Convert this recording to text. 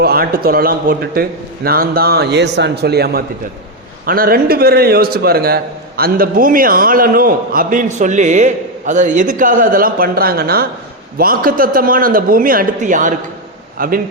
ஆட்டுத்தோலெல்லாம் போட்டுட்டு நான் தான் ஏசான்னு சொல்லி ஏமாத்திட்டார். ஆனால் ரெண்டு பேரும் யோசிச்சு பாருங்க, அந்த பூமியை ஆளணும் அப்படின்னு சொல்லி அதை எதுக்காக அதெல்லாம் பண்ணுறாங்கன்னா, வாக்குத்தத்தமான அந்த பூமி அடுத்து யாருக்கு அப்படின்னு.